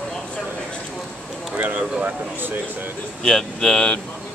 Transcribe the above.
We got to overlap it on 6 though. Yeah, the.